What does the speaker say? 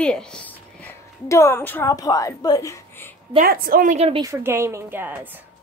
This dumb tripod, but that's only going to be for gaming, guys.